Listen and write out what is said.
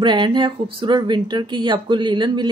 Brand है खूबसूरत winter की, ये आपको लीलन मिले।